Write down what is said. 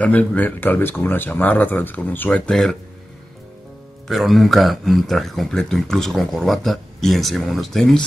Tal vez con una chamarra, tal vez con un suéter, pero nunca un traje completo, incluso con corbata y encima unos tenis.